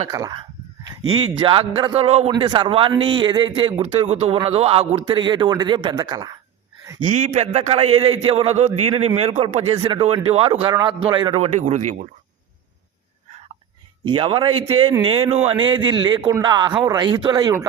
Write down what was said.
కళ. ఈ జాగ్రత్తలో ఉండి సర్వాన్ని ఏదైతే గుర్తెరుగుతూ ఉన్నదో ఆ గుర్తెరిగేటువంటిదే పెద్ద కళ. ఈ పెద్ద కళ ఏదైతే ఉన్నదో దీనిని మేల్కొల్పజేసినటువంటి వారు కరుణాత్ములైనటువంటి గురుదేవులు. ఎవరైతే నేను అనేది లేకుండా అహం రహితులై ఉంటారో.